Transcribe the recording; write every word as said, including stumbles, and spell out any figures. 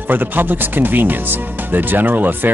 For the public's convenience, the General Affairs.